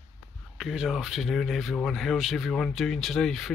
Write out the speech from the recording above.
Good afternoon everyone, how's everyone doing today?